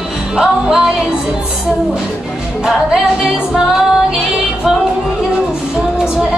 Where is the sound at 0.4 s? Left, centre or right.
Centre.